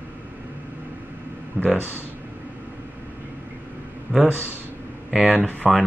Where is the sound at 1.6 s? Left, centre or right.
Left.